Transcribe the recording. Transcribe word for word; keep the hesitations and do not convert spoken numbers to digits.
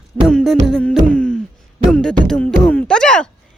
দুম দুম দুম দুম দুম দুম দুম দুম। Tojo.